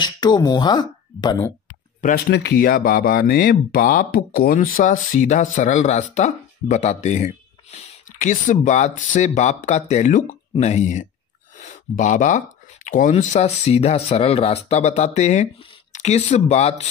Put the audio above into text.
नष्टो मोहा बनो। प्रश्न किया बाबा ने, बाप कौन सा सीधा सरल रास्ता बताते हैं? किस बात से बाप का तल्लुक नहीं है? बाबा कौन सा सीधा सरल रास्ता बताते हैं? किस बात?